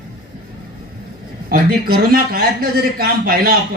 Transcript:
अगदी करोना काळातलं जरी काम पाहिलं आपण.